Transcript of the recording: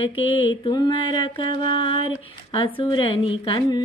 के तुम रखवारे, असुर निकंदन।